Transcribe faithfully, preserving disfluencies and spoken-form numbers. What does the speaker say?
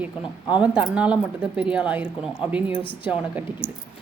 இருக்கணும், அவன் தன்னால் மட்டும்தான் பெரிய ஆளாக இருக்கணும் அப்படின்னு யோசித்து அவனை கட்டிக்குது.